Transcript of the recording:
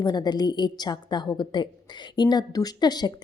ಜೀವನದಲ್ಲಿ ಹೆಚ್ಚಾಗ್ತಾ ಹೋಗುತ್ತೆ. ಇನ್ನು ದುಷ್ಟಶಕ್ತಿ.